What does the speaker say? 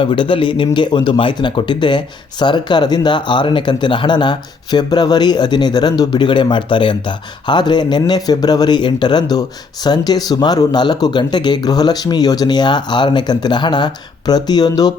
ವಿಡಿಯೋದಲ್ಲಿ ನಿಮಗೆ ಒಂದು ಮಾಹಿತಿನ ಕೊಟ್ಟಿದ್ದೆ, ಸರ್ಕಾರದಿಂದ ಆರನೇ ಕಂತಿನ ಹಣನ ಫೆಬ್ರವರಿ 15ರಂದು ಬಿಡುಗಡೆ ಮಾಡ್ತಾರೆ ಅಂತ. ಆದರೆ ನಿನ್ನೆ ಫೆಬ್ರವರಿ 8ರಂದು ಸಂಜೆ ಸುಮಾರು 4 ಗಂಟೆಗೆ ಗೃಹಲಕ್ಷ್ಮಿ ಯೋಜನೆಯ ಆರನೇ ಕಂತಿನ ಹಣ ಪ್ರತಿಯೊಂದು